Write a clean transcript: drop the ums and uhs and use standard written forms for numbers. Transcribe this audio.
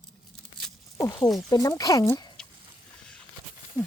โอ้โห เป็นน้ำแข็ง